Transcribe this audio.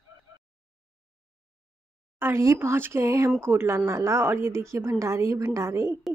और ये पहुंच गए हैं हम कोटला नाला और ये देखिए भंडारे ही भंडारे।